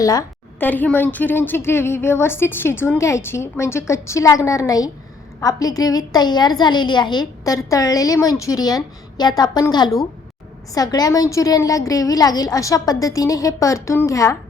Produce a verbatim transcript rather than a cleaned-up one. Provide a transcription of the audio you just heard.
तर ही मंचुरियनची ग्रेव्ही व्यवस्थित शिजवून घ्यायची, म्हणजे कच्ची लागणार नाही. आपली ग्रेव्ही तयार झालेली आहे. तर तळलेले मंचुरियन यात आपण घालू. सगळ्या मंचुरियनला ग्रेव्ही लागेल अशा पद्धतीने हे परतून घ्या.